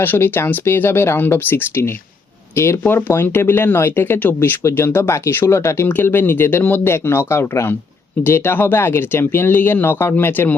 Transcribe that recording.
সরাসরি চান্স পেয়ে যাবে রাউন্ড অফ 16-এ। এরপর পয়েন্ট টেবিলের 9 থেকে 24 পর্যন্ত বাকি 16টা টিম খেলবে নিজেদের মধ্যে এক নকআউট রাউন্ড, যেটা হবে আগের চ্যাম্পিয়ন লিগের নকআউট ম্যাচের।